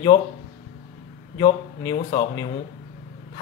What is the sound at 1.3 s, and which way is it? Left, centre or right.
Speech, centre.